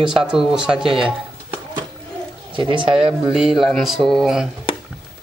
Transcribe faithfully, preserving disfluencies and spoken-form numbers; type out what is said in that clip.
Satu saja ya. Jadi saya beli langsung.